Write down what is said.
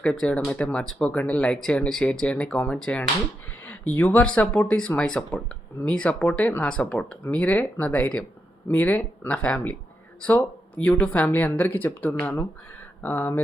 Subscribe చేయడం అయితే మర్చిపోకండి. లైక్ చేయండి, షేర్ చేయండి, కామెంట్ చేయండి. Your support is my support. మీ సపోర్టే నా సపోర్ట్. మీరే నా ధైర్యం, మీరే నా family. So YouTube family అందరికీ చెప్తున్నాను, మీరు.